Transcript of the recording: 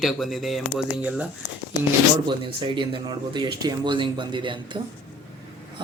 ನೀಟಾಗಿ ಬಂದಿದೆ ಎಂಬೋಸಿಂಗ್ ಎಲ್ಲ. ಹಿಂಗೆ ನೋಡ್ಬೋದು ನೀವು, ಸೈಡಿಂದ ನೋಡ್ಬೋದು ಎಷ್ಟು ಎಂಬೋಸಿಂಗ್ ಬಂದಿದೆ ಅಂತ.